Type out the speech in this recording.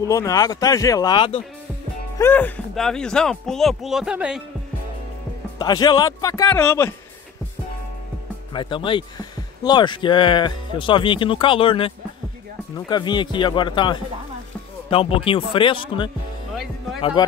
Pulou na água, tá gelado. Davizão, pulou, pulou também. Tá gelado pra caramba. Mas tamo aí. Lógico que eu só vim aqui no calor, né? Nunca vim aqui, agora tá um pouquinho fresco, né? Agora.